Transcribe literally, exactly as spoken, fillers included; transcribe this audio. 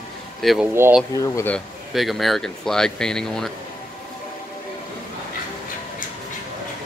They have a wall here with a big American flag painting on it.